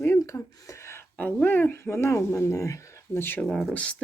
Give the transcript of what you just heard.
Але вона у мене почала рости.